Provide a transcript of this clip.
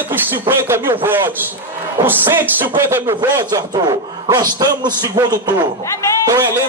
150 mil votos. Com 150 mil votos, Arthur, nós estamos no segundo turno. Então, Helena.